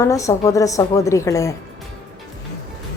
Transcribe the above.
சகோதர சகோதரிகளே.